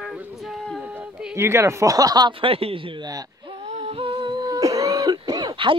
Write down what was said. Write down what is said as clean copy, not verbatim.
You gotta fall off when you do that. How do